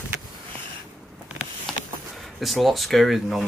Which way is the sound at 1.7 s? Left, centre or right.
Centre.